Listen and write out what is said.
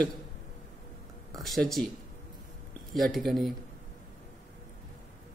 कक्षाची या ठिकाणी.